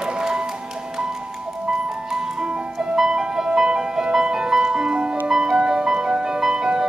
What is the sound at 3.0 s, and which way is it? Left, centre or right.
Music, right.